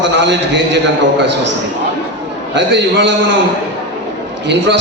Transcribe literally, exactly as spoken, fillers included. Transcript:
Knowledge gain చేయడానికి అవకాశం వస్తుంది. అయితే ఇవాళ మనం ఇన్ఫ్రా.